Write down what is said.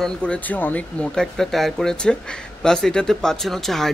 করেছে, অনেক মোটা একটা টায়ার করেছে। প্লাস এটাতে পাচ্ছেন হচ্ছে।